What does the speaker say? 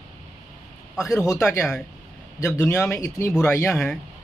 आखिर होता क्या है जब दुनिया में इतनी बुराइयां हैं?